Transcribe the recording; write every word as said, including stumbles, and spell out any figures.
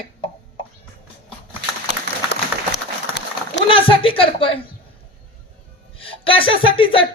कुणासाठी करतोय? कशासाठी? जट?